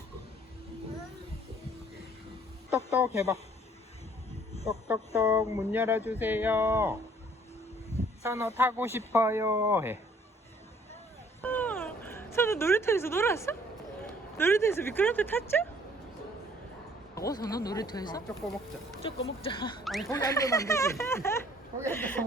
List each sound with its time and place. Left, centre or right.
2.6 s speech: centre
4.6 s speech: centre
8.2 s speech: centre
11.4 s a sound: centre
14.3 s speech: centre
17.2 s speech: centre
19.8 s speech: centre
20.1 s speech: centre